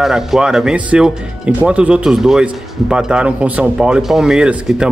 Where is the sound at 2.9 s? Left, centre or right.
Right.